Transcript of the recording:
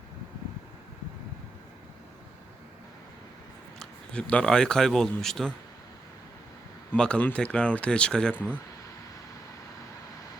Çocuklar, ay kaybolmuştu. Bakalım tekrar ortaya çıkacak mı?